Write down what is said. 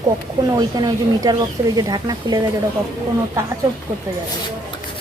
কখনো ওইখানে ওই যে মিটার বক্সের ওই যে ঢাকনা খুলে গেছে, ওটা কখনো টাচ অফ করতে যাবে না।